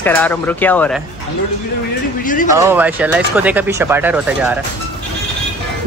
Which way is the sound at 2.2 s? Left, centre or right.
Left.